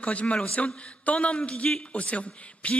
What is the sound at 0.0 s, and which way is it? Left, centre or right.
A man's voice, left.